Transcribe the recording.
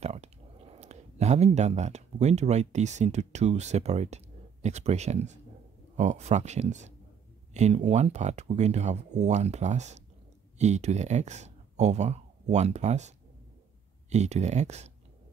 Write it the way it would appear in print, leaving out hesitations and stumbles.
Out. Now, having done that, we're going to write this into two separate expressions or fractions. In one part, we're going to have 1 plus e to the x over 1 plus e to the x.